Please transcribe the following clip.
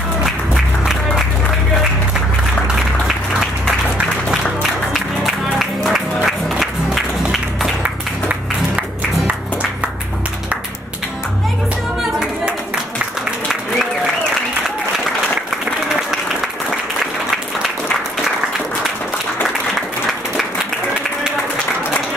Thank you so much, everybody.